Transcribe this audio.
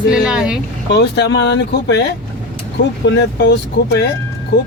आहे. पाऊस त्या मानाने खूप आहे, खूप. पुण्यात पाऊस खूप आहे, खूप.